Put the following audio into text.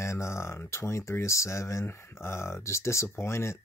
And 23-7, just disappointed.